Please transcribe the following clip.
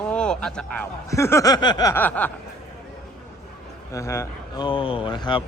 อาจจะอ้าว นะฮะโอ้นะครับ